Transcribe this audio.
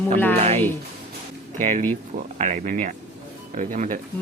มูไร ซามูไร แคลิฟอะไรไปเนี่ย เออถ้ามันจะ